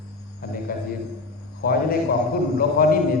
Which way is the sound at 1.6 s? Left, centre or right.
Left.